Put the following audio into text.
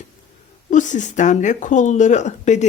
Bu sistemle kolları